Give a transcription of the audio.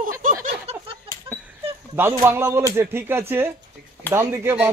দাদু বাংলা বলেছে, ঠিক আছে, ডান দিকে বাঁ।